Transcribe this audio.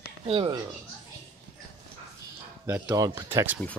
That dog protects me from.